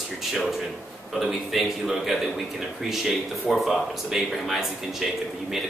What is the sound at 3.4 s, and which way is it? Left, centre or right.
Speech, centre.